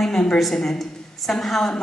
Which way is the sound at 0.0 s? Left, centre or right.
Centre.